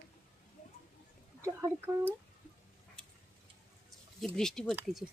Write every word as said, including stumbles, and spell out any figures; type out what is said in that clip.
আর কাঁকড়া যে বৃষ্টি পড়তেছে।